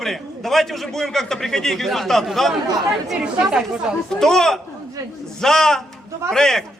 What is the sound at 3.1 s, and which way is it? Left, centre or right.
Speech, centre.